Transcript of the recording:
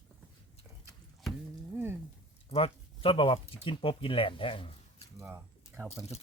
ว่าต้นบอกว่าสิกินปบกินแหลนแท้ บ่ ข้าวคนชุบ